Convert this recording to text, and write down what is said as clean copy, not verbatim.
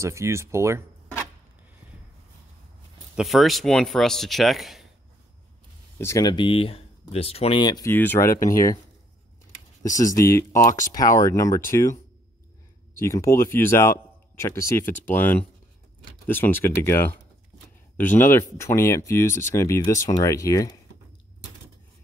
A fuse puller. The first one for us to check is going to be this 20 amp fuse right up in here. This is the aux powered number 2. So you can pull the fuse out, check to see if it's blown. This one's good to go. There's another 20 amp fuse. It's going to be this one right here.